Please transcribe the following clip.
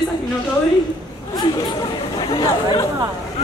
Aquí no lo.